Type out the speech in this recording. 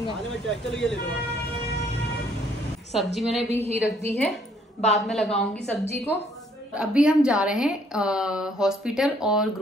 सब्जी मैंने अभी ही रख दी है, बाद में लगाऊंगी सब्जी को। अभी हम जा रहे हैं हॉस्पिटल और।